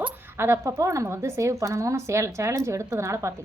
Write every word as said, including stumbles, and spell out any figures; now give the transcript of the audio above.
அதை அப்பப்போ நம்ம வந்து சேவ் பண்ணணும்னு சேல் சேலஞ்ச் எடுத்ததுனால பார்த்தீங்கன்னா.